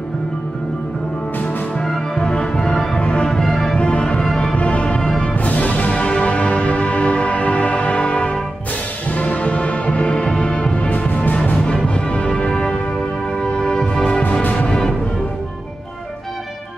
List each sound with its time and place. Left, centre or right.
1.8 s music: centre
3.7 s music: left
5.3 s music: left
10.9 s music: left
11.6 s music: left